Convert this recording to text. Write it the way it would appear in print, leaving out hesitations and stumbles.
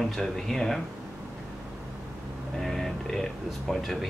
Over here, and this point over